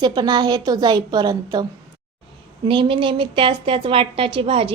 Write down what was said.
पण आहे तो जाईपर्यंत. नेहमी नेहमी त्याच त्याच वाटणाची भाजी.